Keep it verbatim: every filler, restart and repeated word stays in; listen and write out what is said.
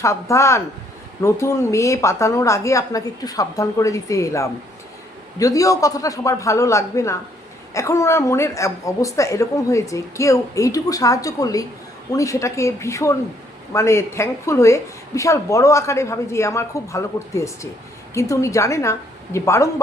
সাবধান, নতুন মেয়ে পাতানোর আগে আপনাকে একটু সাবধান করে দিতে এলাম। যদিও কথাটা সবার ভালো লাগবে না। এখন ওনার মনের অবস্থা এরকম হয়েছে, কেউ এইটুকু সাহায্য করলেই উনি সেটাকে ভীষণ মানে থ্যাঙ্কফুল হয়ে বিশাল বড় আকারে ভাবে যে আমার খুব ভালো করতে এসছে। কিন্তু উনি জানে না যে বারংবার।